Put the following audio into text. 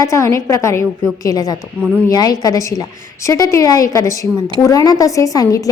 अनेक प्रकारे उपयोग केला जातो, म्हणून या एकादशीला षटतिळा एकादशी म्हणतात. पुराणात असे सांगितले.